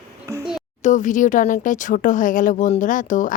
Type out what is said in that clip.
তো ভিডিওটা অনেকটাই ছোট হয়ে গেল বন্ধুরা। তো।